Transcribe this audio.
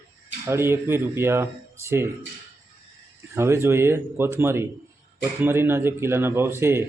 21.5 રૂપિયા છે. હવે જોઈએ કોથમરી. કોથમરીના જે કિલ્લાના ભાવ છે.